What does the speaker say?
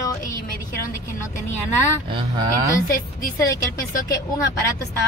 Y me dijeron de que no tenía nada. Ajá. Entonces dice de que él pensó que un aparato estaba.